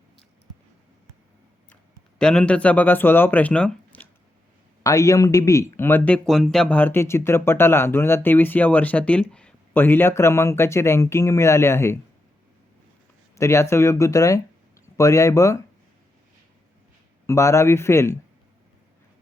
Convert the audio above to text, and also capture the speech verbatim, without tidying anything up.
त्यानंतरचा बघा सोळावा प्रश्न, I am D बीमध्ये कोणत्या भारतीय चित्रपटाला दोन हजार तेवीस या वर्षातील पहिल्या क्रमांकाचे रँकिंग मिळाले आहे? तर याचं योग्य उत्तर आहे पर्याय ब, बारावी फेल.